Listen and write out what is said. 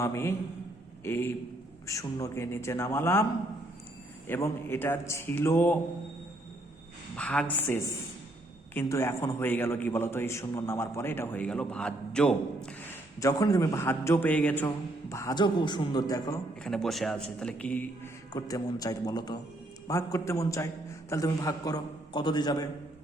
আমি এই শূন্যকে নিচে নামালাম এবং এটা ছিল ভাগশেষ, কিন্তু এখন হয়ে গেল কি বলতো, এই শূন্য নামার পরে এটা হয়ে গেল ভাজ্য। যখন তুমি ভাজ্য পেয়ে গেছো, ভাজকও সুন্দর দেখো এখানে বসে আছে, তাহলে কি করতে মন চাই বলো তো? ভাগ করতে মন চাই। তাহলে তুমি ভাগ করো, কত দিয়ে যাবে?